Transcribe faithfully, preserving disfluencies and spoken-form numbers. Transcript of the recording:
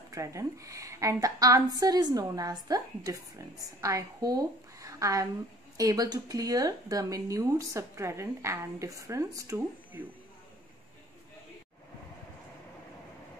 Subtrahend, and the answer is known as the difference. I hope I am able to clear the minute, subtrahend and difference to you.